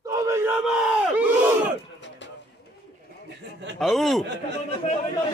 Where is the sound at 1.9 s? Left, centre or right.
Left.